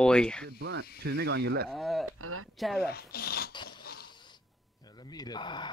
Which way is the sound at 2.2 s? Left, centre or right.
Right.